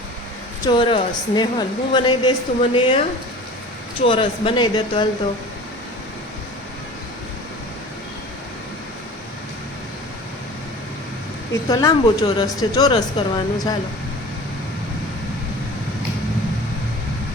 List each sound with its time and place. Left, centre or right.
0.6 s a woman's voice: centre
4.0 s a woman's voice: left
11.7 s speech: centre